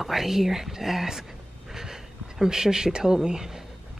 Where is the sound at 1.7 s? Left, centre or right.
Centre.